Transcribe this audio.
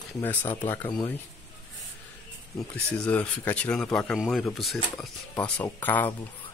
Começar a placa-mãe. Não precisa ficar tirando a placa-mãe para você passar o cabo.